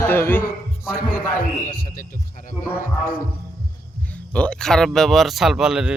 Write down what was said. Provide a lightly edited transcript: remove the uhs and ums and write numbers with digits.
হবে। সাথে একটু খারাপ। ও খারাপ ব্যবহার সালপালের।